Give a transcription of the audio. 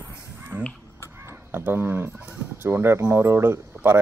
അപ്പം ചൂണ്ടയിടുന്നവരോട് പറയാൻ.